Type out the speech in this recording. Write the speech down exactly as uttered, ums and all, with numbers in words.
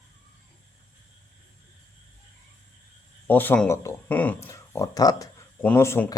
অসঙ্গত। হুম, অর্থাৎ কোনো সংখ্যা।